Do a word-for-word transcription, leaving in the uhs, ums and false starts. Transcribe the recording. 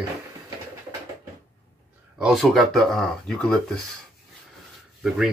I also got the uh, eucalyptus, the green.